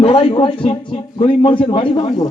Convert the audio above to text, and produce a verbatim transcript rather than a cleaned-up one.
লড়াই করছি, গরিব মানুষের বাড়ি ভাঙবো।